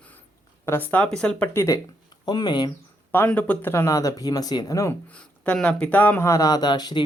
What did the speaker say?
ಪ್ರಸ್ತಾಪಿಸಲ್ಪಟ್ಟಿದೆ. ಒಮ್ಮೆ ಪಾಂಡುಪುತ್ರನಾದ ಭೀಮಸೇನನು ತನ್ನ ಪಿತಾಮಹರಾದ ಶ್ರೀ.